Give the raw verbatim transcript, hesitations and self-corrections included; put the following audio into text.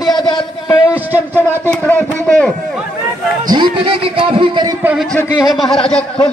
दिया जाए तो इस चमचमाती ट्रॉफी को जीतने के काफी करीब पहुंच चुकी है महाराजा।